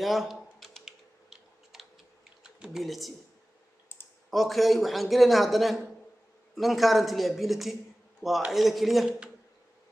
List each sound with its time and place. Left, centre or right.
0.0 s typing: centre
2.4 s speech: centre
3.9 s clicking: left
4.3 s a man's voice: centre